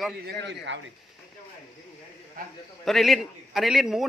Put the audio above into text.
ตอนนี้ลิ้น อันนี้ลิ้นหมู